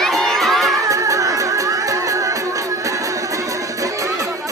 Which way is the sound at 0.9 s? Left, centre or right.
Right.